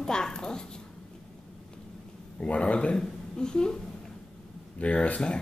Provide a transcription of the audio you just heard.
Crackers. What are they? Mm-hmm. They are a snack.